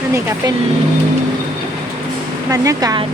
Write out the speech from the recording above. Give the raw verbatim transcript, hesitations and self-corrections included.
อันนี้ก็เป็น บรรยากาศ.